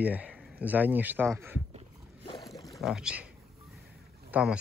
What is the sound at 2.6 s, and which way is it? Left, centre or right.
Rowboat, centre.